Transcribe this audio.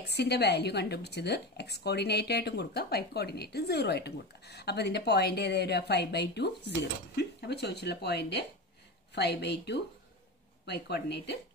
എക്സിന്റെ വാല്യൂ കണ്ടുപിടിച്ചത് X coordinate ആയിട്ടും കൊടുക്കുക, Y coordinate zero ആയിട്ടും കൊടുക്കുക. അപ്പോൾ ഇതിന്റെ പോയിന്റ് ഏതാ വരിക? 5 by 2 0. അപ്പോൾ ചോദിച്ചുള്ള point 5 by 2, y coordinate.